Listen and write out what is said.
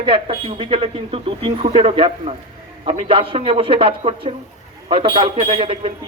একটা কিউবিকেলে কিন্তু 2-3 ফুটেরও গ্যাপ নয়। আপনি যার সঙ্গে বসে কাজ করছেন হয়তো কালকে থেকে দেখবেন।